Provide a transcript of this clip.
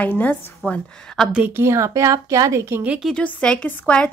-1। अब देखिए यहाँ पे आप क्या देखेंगे कि जो सेक स्क्वायर।